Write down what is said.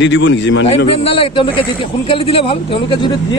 দিব নেকি? ইমান টাইম ফ্ৰেম নালাগে, তেওঁলোকে যেতিয়া সোনকালে দিলে ভাল, তেওঁলোকে যদি দিয়ে।